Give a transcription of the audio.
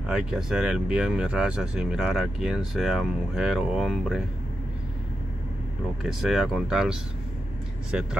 Hay que hacer el bien, mi raza, sin mirar a quien sea, mujer o hombre, lo que sea, con tal se